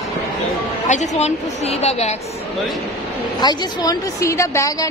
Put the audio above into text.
I just want to see the bags. Sorry? I just want to see the bag.